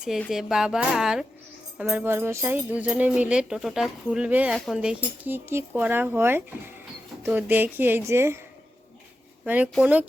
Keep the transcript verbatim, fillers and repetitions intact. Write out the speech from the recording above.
যে বাবা আর আমার বরমশাই দুজনে মিলে টোটোটা খুলবে। এখন দেখি কি কি করা হয়। তো দেখি এই যে মানে কোনো।